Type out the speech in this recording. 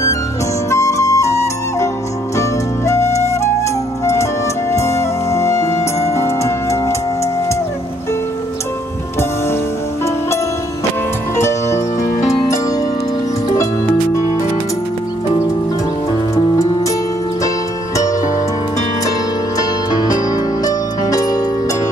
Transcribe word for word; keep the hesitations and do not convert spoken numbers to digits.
(no speech)